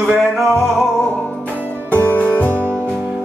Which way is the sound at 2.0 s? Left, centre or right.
Left.